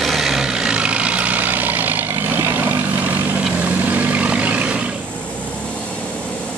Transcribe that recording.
(no speech)